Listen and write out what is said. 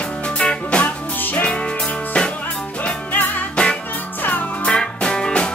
Well, I was shaking so I could not even talk.